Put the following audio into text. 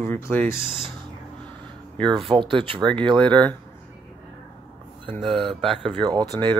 Replace your voltage regulator in the back of your alternator.